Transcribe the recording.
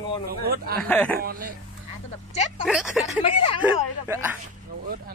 Ngon ớt ăn ngon đấy. À, tao đập chết tao. Mấy tháng rồi đập. Nấu ớt ăn.